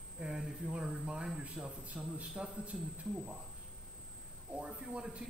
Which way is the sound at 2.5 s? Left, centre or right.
Right.